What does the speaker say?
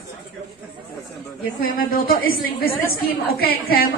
Děkujeme, bylo to i s lingvistickým okénkem.